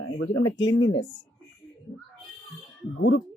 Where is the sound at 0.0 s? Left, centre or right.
Left.